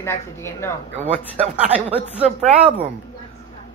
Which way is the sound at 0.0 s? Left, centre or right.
Centre.